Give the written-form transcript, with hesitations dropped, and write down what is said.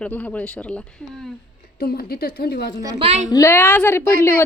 महाबळेश्वरला. तुम्हाला तिथंच थंडी वाजून आली. लय आजारी पडली.